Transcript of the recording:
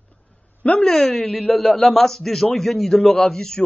Même la masse des gens, ils viennent, ils donnent leur avis sur.